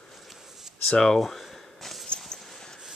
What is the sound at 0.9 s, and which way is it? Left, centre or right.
Speech, left.